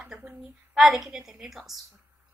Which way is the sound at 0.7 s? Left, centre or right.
Centre.